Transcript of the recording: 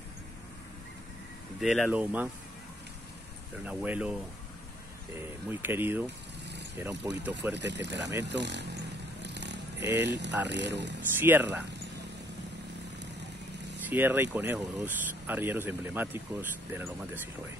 De la Loma. Era un abuelo muy querido, era un poquito fuerte de temperamento. El arriero Sierra. Sierra y Conejo, dos arrieros emblemáticos de la Loma de Siloé.